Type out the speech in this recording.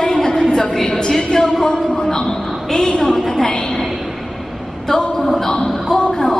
大学附属中京高校の栄誉をたたえ、当校の校歌を。